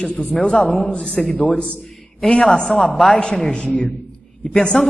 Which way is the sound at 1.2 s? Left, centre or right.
Left.